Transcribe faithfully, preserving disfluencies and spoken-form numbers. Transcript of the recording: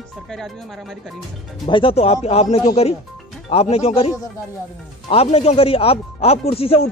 सरकारी आदमी मारामारी कर ही नहीं सकता। भाई साहब तो आप आपने क्यों करी? आपने क्यों करी? आपने क्यों करी? आप आप कुर्सी से उठ।